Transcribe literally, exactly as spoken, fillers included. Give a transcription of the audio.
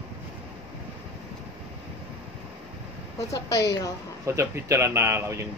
เขาจะเปย์เราค่ะ เขาจะพิจารณาเราอย่าง